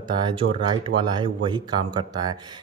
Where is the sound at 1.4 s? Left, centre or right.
Centre.